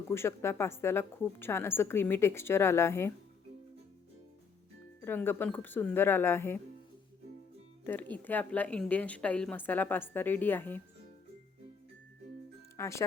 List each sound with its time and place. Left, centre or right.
0.1 s a woman's voice: centre
5.0 s a woman's voice: centre
7.9 s a woman's voice: centre
12.7 s speech: centre